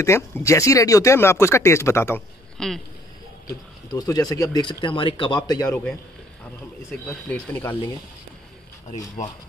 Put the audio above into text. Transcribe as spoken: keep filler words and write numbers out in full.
हैं, जैसे ही रेडी होते हैं मैं आपको इसका टेस्ट बताता हूँ। तो दोस्तों जैसे कि आप देख सकते हैं हमारे कबाब तैयार हो गए हैं। अब हम इसे एक बार प्लेट पे निकाल लेंगे। अरे वाह।